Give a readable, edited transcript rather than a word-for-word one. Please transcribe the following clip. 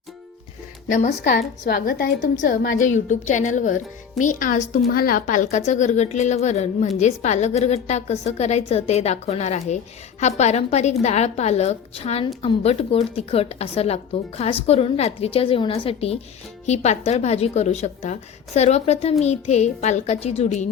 नमस्कार, स्वागत आहे तुमचं माझ्या यूट्यूब चॅनलवर. मी आज तुम्हाला पालकाचं गरगटलेलं वरण म्हणजेच पालक गरगट्टा कसं करायचं ते दाखवणार आहे. हा पारंपरिक डाळ पालक छान आंबट गोड तिखट असा लागतो. खास करून रात्रीच्या जेवणासाठी ही पातळ भाजी करू शकता. सर्वप्रथम मी इथे पालकाची जुडी.